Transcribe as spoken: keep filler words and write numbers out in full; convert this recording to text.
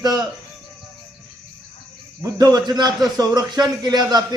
बुद्ध वचनाचं संरक्षण केल्या जाते.